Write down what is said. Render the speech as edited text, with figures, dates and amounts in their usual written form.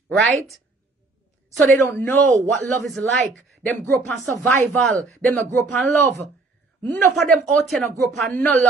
Right? So they don't know what love is like. Dem grow up on survival. Dem nuh grow up on love. Nuff a dem out here nuh grow up on no love.